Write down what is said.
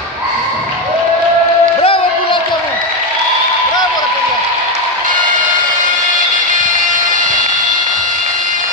Μπράβο, πουλάκια μου! Μπράβο, ρε παιδιά!